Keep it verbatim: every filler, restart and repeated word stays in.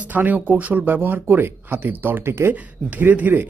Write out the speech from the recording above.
স্থানীয় কৌশল ব্যবহার করে হাতির দলটিকে ধীরে ধীরে।